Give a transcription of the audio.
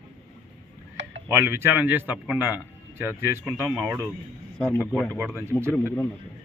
వాళ్ళు విచారణ చేసి తప్పకుండా చేసుకుంటాం. మా వాడు సార్, ముగ్గురు కొట్టకూడదని చెప్పి ముగ్గురు ఉన్నారు సార్.